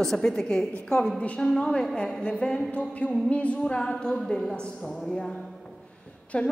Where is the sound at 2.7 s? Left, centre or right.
Left.